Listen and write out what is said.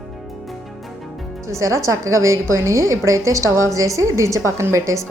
చూసారా, చక్కగా వేగిపోయినాయి. ఇప్పుడైతే స్టవ్ ఆఫ్ చేసి దించి పక్కన పెట్టేసుకో.